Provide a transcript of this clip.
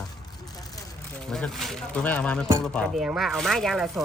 ไม่ใช่คุณแม่เอามาไม่ครบหรือเปล่า แสดงว่าเอามาอย่างละ